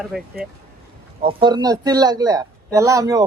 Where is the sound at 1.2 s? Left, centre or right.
Centre.